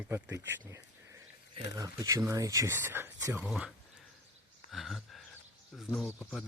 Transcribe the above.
Симпатичні. Починаючи з цього. Ага. Знову попадає.